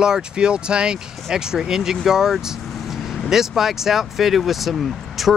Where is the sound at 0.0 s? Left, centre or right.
Right.